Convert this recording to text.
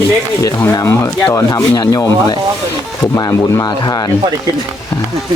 เฮ็ดห้องน้ำต้อนรับญาติโยมหั้นแหละ ผู้มาบุญมาทาน